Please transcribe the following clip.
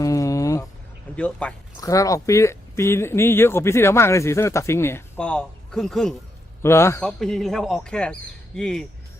ม มันเยอะไป ขนาดออกปีนี้เยอะกว่าปีที่แล้วมากเลยสิถ้าตัดทิ้งเนี่ย ก็ครึ่งครึ่ง เหรอ เพราะปีที่แล้วออกแค่ยี่